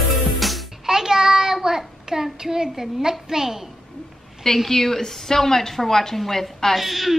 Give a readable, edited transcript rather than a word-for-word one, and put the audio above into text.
Hey guys, welcome to the next thing. Thank you so much for watching with us.